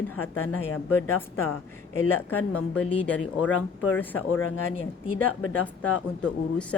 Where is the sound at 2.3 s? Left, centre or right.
Left.